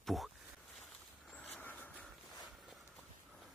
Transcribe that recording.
Пух.